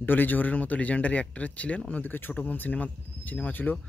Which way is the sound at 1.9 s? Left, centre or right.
Left.